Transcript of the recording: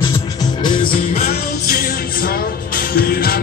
There's a mountain top that I.